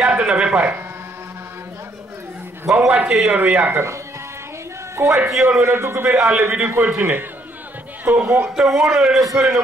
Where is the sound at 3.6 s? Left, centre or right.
Right.